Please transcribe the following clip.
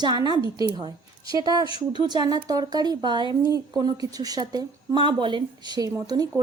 চানা দিতেই হয়, সেটা শুধু চানার তরকারি বা এমনি কোনো কিছুর সাথে, মা বলেন সেই মতনই।